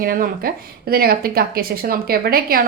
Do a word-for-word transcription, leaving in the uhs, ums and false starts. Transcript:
ഇങ്ങനെ നമുക്ക് ഇതിനകത്തേക്ക് ആക്കിയ ശേഷം നമുക്ക് എവിടേക്കാണോ.